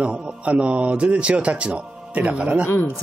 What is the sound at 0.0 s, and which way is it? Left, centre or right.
Speech, right.